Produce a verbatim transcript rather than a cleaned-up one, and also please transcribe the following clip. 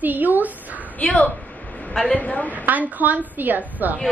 Ew. Alin daw? Unconscious.